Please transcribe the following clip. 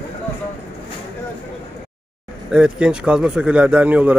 Evet, Genç Kazma Sökeler Derneği olarak.